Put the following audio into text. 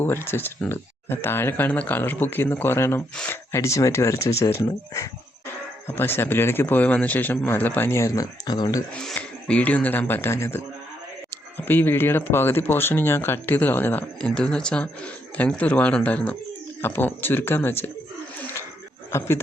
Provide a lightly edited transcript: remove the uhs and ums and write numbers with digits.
വരച്ച് വെച്ചിട്ടുണ്ട്. താഴെ കാണുന്ന കളർ ബുക്കിൽ നിന്ന് കുറേ എണ്ണം അടിച്ചു മാറ്റി വരച്ച് വെച്ചായിരുന്നു. അപ്പോൾ ശബരിമലയ്ക്ക് പോയി വന്ന ശേഷം നല്ല പനിയായിരുന്നു, അതുകൊണ്ട് വീഡിയോ ഒന്നും ഇടാൻ പറ്റാഞ്ഞത്. അപ്പോൾ ഈ വീഡിയോയുടെ പകുതി പോർഷൻ ഞാൻ കട്ട് ചെയ്ത് കളഞ്ഞതാണ്. എന്തെന്ന് വെച്ചാൽ ലെങ്ത് ഒരുപാടുണ്ടായിരുന്നു, അപ്പോൾ ചുരുക്കാന്ന് വെച്ച്. അപ്പോൾ ഇത്.